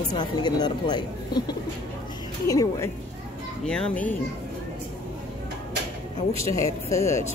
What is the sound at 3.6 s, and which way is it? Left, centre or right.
Speech, centre.